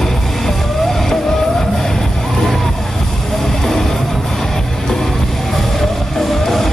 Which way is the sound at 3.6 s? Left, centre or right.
Centre.